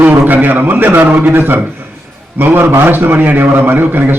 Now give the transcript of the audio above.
ಕನ್ಯಾನ. ಮೊನ್ನೆ ನಾನು ಹೋಗಿದ್ದೆ ಸರ್, ಮವ್ವರು ಬಾಲಕೃಷ್ಣ ಮಣಿಯಾಡಿ ಅವರ ಮನೆ ಕನಿಗೆ.